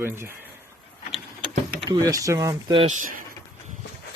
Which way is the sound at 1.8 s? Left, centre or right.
Right.